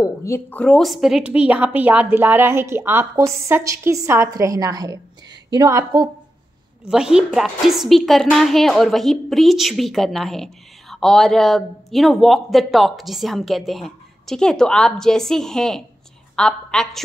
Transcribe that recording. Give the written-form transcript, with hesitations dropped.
ये crow spirit भी यहाँ पे याद दिला रहा है कि आपको सच के साथ रहना है। आपको वही प्रैक्टिस भी करना है और वही प्रीच भी करना है और walk the talk जिसे हम कहते हैं, ठीक है। तो आप जैसे हैं, आप।